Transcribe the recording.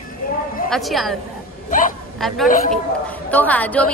अच्छी आदत है, I am not fake. तो हाँ, जो भी।